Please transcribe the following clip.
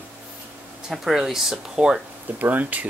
Temporarily support the burn tube.